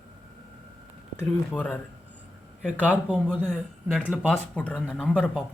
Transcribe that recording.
திரும்பி போகிறாரு. கார் போகும்போது இந்த இடத்துல பாஸ் போட்டுற அந்த நம்பரை பார்ப்போம்.